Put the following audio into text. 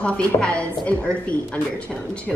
Coffee has an earthy undertone to